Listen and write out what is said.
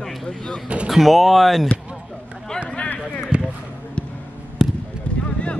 Come on.